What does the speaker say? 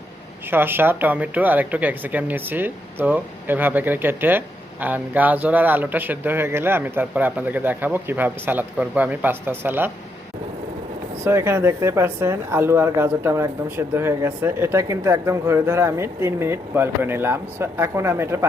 শসা, টমেটো আর একটু ক্যাপসিকাম নিয়েছি। তো এভাবে করে কেটে আর গাজর আর আলুটা সেদ্ধ হয়ে গেলে আমি তারপরে আপনাদেরকে দেখাবো কিভাবে সালাদ করব আমি, পাস্তা সালাদ। সো এখানে দেখতেই পাচ্ছেন আলু আর গাজরটা আমার একদম সেদ্ধ হয়ে গেছে। এটা কিন্তু একদম ঘরে ধরে আমি 3 মিনিট বয়েল করে নিলাম। সো এখন আমি এটা